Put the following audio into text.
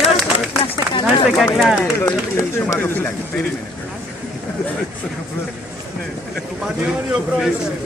Να είστε καλά.